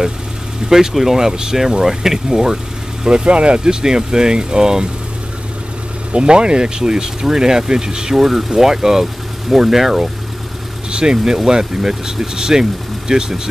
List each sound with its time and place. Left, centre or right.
0.6 s speech: right
0.9 s speech: centre
3.3 s speech: right
3.6 s speech: right
6.1 s speech: right
8.2 s speech: centre
10.9 s speech: right